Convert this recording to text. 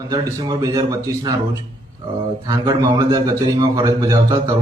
15 December 2025ના રોજ થાનગઢ મામલતદાર કચેરીમાં ફરજ બજાવતા તરુણ.